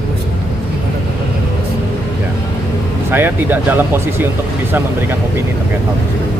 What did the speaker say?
Ya. Saya tidak dalam posisi untuk bisa memberikan opini terkait hal tersebut.